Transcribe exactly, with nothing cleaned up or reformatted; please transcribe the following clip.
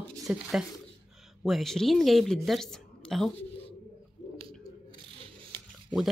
ستة وعشرين. جايب لي الدرس اهو. وده.